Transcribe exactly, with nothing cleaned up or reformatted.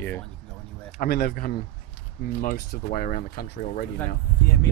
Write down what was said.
Yeah. Fine, you can go anywhere. I mean, they've come most of the way around the country already now. Yeah.